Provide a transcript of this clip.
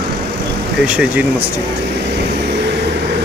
এই সেই জিন মসজিদ।